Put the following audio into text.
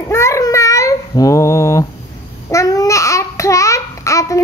Normal. Oh. Namanya eklek atau.